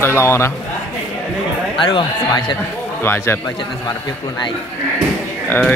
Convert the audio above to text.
ទៅល្អណាស់ អត់ទេបងសប្បាយចិត្ត សប្បាយចិត្ត សប្បាយចិត្តនឹងសមត្ថភាពខ្លួនឯង។ អើ។